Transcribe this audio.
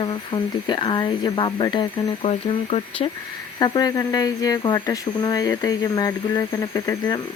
আমার ফোন থেকে। আর এই যে বাব্বাটা এখানে কজম করছে। তারপরে এখানটা এই যে ঘরটা শুকনো হয়ে যেত, এই যে ম্যাটগুলো এখানে পেতে দিলাম।